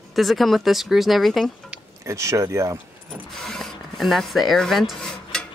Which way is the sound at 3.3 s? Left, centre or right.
Centre.